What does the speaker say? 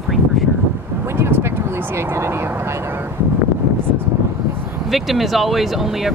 Three for sure. When do you expect to release the identity of either suspect? Victim is always only ever.